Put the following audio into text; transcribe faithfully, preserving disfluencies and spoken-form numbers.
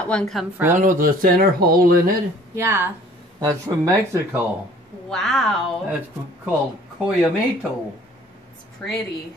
One come from? One with the center hole in it? Yeah. That's from Mexico. Wow. That's called Coyamito. It's pretty.